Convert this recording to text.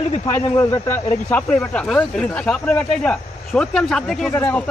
তুই ফাইজলামি করছ বেটা, এটা কি সাপ রে বেটা? এটা সাপ রে বেটা এটা? সত্যি আমি সাপ দেখে গেছি।